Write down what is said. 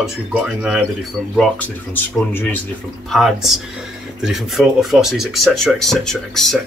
We've got in there, the different rocks, the different sponges, the different pads, the different filter flosses, etc, etc, etc.